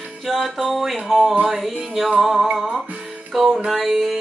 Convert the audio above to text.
Cho tôi hỏi nhỏ câu này.